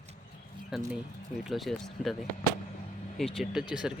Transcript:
అన్నీ వీటిలో చేస్తుంటుంది. ఈ చెట్టు వచ్చేసరికి.